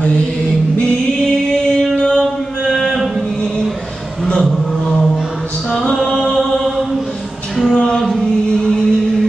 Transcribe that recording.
Me love Mary, the Rose of Tralee.